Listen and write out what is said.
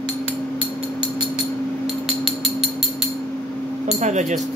Sometimes I just